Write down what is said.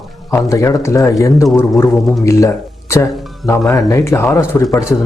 அந்த இடத்துல எந்த ஒரு உருவமும் இல்லை. ச்சே, நாம் நைட்டில் ஹாரர் ஸ்டோரி படிச்சது.